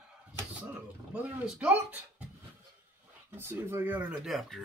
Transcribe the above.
Son of a motherless goat! Let's see if I got an adapter.